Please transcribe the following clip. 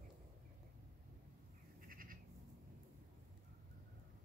(no speech)